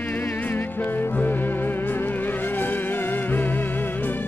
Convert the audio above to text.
Came in.